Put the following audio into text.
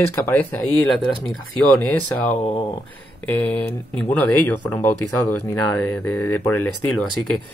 Que aparece ahí, la transmigración esa, o ninguno de ellos fueron bautizados ni nada de por el estilo. Así que